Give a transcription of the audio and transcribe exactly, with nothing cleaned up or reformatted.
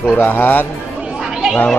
Kelurahan. Nah,